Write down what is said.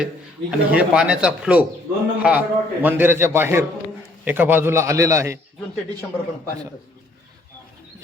आणि हे पाण्याचा फ्लो हा मंदिराच्या बाहेर एका बाजूला आलेला आहे. जून ते डिसेंबर पर्यंत पाण्यात.